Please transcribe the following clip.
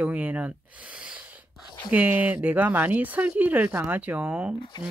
경우에는 이게 내가 많이 설기를 당하죠.